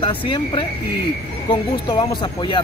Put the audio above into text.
Siempre y con gusto vamos a apoyar.